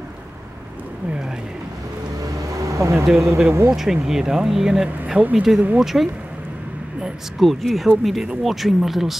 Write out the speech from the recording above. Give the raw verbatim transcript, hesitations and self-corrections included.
Where are you? I'm gonna do a little bit of watering here, darling. Are you gonna help me do the watering? That's good. You help me do the watering, my little